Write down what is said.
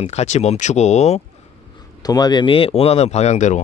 같이 멈추고 도마뱀이 원하는 방향대로.